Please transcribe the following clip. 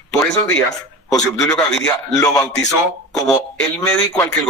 Por esos días, José Obdulio Gaviria lo bautizó como el médico al que el